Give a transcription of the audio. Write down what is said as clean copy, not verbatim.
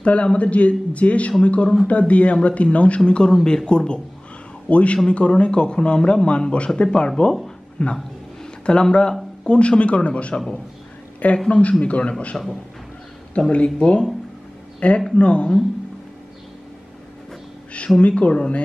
তাহলে আমাদের যে সমীকরণটা দিয়ে আমরা 3 নং সমীকরণ বের করব, ওই সমীকরণে কখনো আমরা মান বসাতে পারবো না। তাহলে আমরা কোন সমীকরণে বসাবো? 1 নং সমীকরণে বসাবো। তো আমরা লিখব 1 নং সমীকরণে।